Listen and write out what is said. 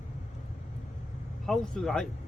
하우스가.